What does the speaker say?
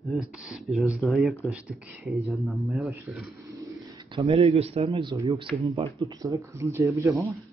Evet, biraz daha yaklaştık. Heyecanlanmaya başladım. Kameraya göstermek zor. Yoksa bunu barkla tutarak hızlıca yapacağım ama.